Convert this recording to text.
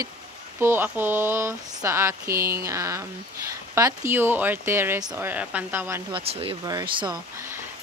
Po ako sa aking patio or terrace or pantawan whatsoever. So,